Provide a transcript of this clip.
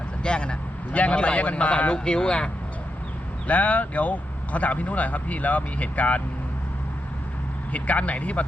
แย่งกันนะ แย่งกันไปแย่งกันมา ใส่ลูกพิ้วไง แล้วเดี๋ยวขอถามพี่นุ้หน่อยครับพี่แล้วมีเหตุการณ์ไหนที่